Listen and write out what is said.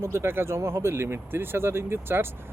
মধ্যে টাকা জমা হবে, limit 30,000 ringgit, charge.